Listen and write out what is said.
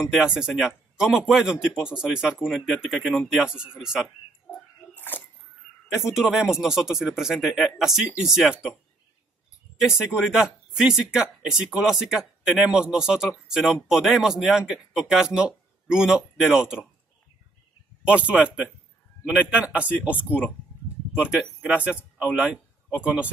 Te hace enseñar. ¿Cómo puede un tipo socializar con una didáctica que non te hace socializar? ¿Qué futuro vemos nosotros si el presente es así incierto? ¿Qué seguridad física e psicológica tenemos nosotros si no podemos neanche tocarnos l'uno del otro? Por suerte, non è tan así oscuro, porque gracias a online ho conocido.